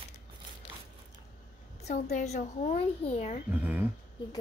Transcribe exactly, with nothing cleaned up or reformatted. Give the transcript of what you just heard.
So there's a hole in here. Mm-hmm. You